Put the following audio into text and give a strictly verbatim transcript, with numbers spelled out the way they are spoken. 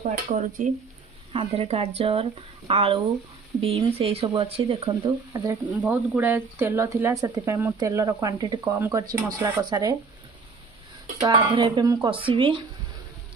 Add କରୁଛି। ଆ ଦେହରେ ଗାଜର, ଆଳୁ, ବିନ୍ସ ଏଇସବୁ ଅଛି। ଦେଖନ୍ତୁ, ଆ ଦେହରେ ବହୁତ ଗୁଡ଼ାଏ ତେଲ ଥିଲା, ସେଥିପାଇଁ ମୁଁ ତେଲର କ୍ୱାଣ୍ଟିଟି କମ୍ କରିଛି ମସଲା କଷାରେ। ତ ଆ ଦେହରେ ଏବେ ମୁଁ କଷିବି।